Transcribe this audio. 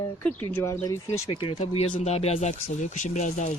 40 gün civarında bir süreç bekleniyor. Tabi bu yazın daha biraz daha kısalıyor, kışın biraz daha